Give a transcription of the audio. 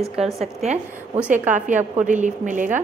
कर सकते हैं, उसे काफ़ी आपको रिलीफ मिलेगा।